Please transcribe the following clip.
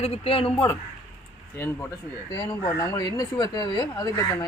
இதுக்கு தேனும் போடணும். தேன் போட்டால் சுவை. தேனும் போடணும். உங்களுக்கு என்ன சுவை தேவையோ அதுக்கேற்ற மாதிரி.